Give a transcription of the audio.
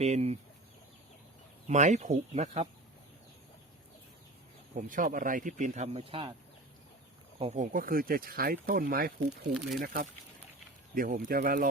เป็น ไม้ผุนะครับ ผมชอบอะไรที่เป็นธรรมชาติ ของผมก็คือจะใช้ต้นไม้ผุๆเลยนะครับ เดี๋ยวผมจะมาล